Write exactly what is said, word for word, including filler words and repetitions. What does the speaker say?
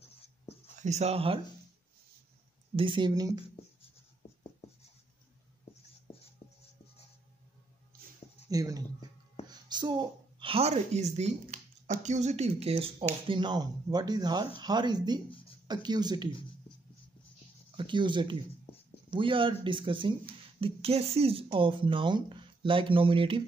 I saw her this evening. Evening. So her is the accusative case of the noun. What is her? Her is the accusative. Accusative. We are discussing the cases of noun like nominative.